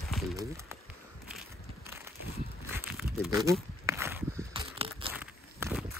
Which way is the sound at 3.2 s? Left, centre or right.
Centre.